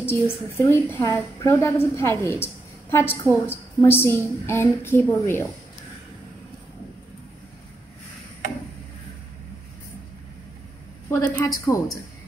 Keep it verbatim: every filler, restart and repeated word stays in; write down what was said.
Introduce the three-pack product package, patch cord, machine, and cable reel. For the patch cord,